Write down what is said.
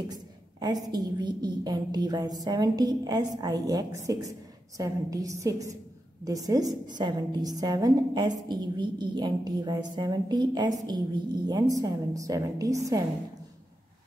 S E V E N T Y 70, S I X 6, 76. This is 77, S E V E N T Y 70, S E V E N 7, 77.